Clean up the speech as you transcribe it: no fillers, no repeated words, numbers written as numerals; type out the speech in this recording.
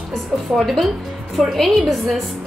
Is affordable for any business.